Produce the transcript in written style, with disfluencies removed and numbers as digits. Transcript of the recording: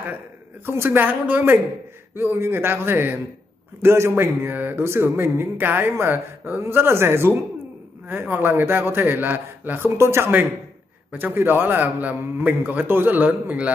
không xứng đáng đối với mình. Ví dụ như người ta có thể đưa cho mình, đối xử với mình những cái mà nó rất là rẻ rúm. Đấy, hoặc là người ta có thể là không tôn trọng mình, và trong khi đó là mình có cái tôi rất lớn, mình là.